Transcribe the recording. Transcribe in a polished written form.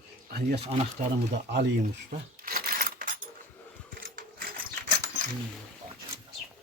Yes, anahtarımı da alayım usta. Şimdi.